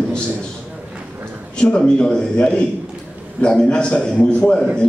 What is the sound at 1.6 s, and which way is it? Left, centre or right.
A man's voice, centre.